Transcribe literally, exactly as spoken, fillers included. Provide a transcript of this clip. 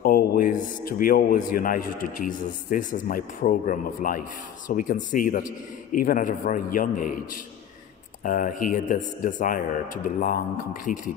Always, to be always united to Jesus. This is my program of life. So we can see that even at a very young age, uh, he had this desire to belong completely.